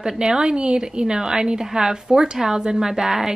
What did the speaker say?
But now I need, you know, I need to have 4 towels in my bag.